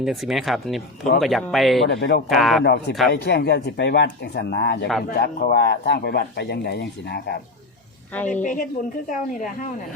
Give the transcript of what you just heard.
จังสิแหมครับนี่ผมก็อยากไป บ่ได้ไปรบกวน กราบ เพิ่นดอกสิไป ครับ แข่งจะสิไปวัดจังซั่นนะอยาก ครับ รู้จักเพราะว่าทางไปวัดไปยังไงจังซี่นะครับ ให้ ไปเฮ็ดบุญคือเก่านี่ล่ะเฮานั่น